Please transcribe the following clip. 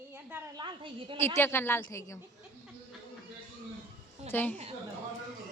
અંધારે લાલ થઈ ગઈ. ઈ ત્યાં કન લાલ થઈ ગયું. જઈ.